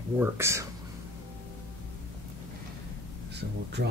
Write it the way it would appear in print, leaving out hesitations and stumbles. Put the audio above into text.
Works. So we'll draw.